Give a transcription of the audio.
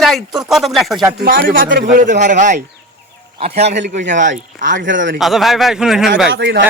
তোর কতগুলা সরিষা তুই মানুষ মাত্র ভুল হতে পারে ভাই, আর ঠেলা ঠেলি করিস না ভাই, আগ ধরে যাবে নাকি? আচ্ছা ভাই, ভাই শুনুন শুনুন ভাই।